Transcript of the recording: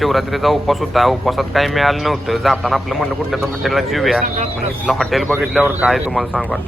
शिवरात्रीचा उपवास होता, उपवासात काही मिळालं नव्हतं. जाताना आपलं म्हणलं कुठल्या तर हॉटेलला जेवूया, पण इथलं हॉटेल बघितल्यावर काय तुम्हाला सांगू.